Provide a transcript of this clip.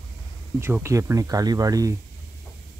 जो कि अपनी कालीबाड़ी।